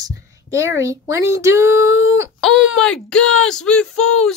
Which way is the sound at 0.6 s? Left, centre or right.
Centre.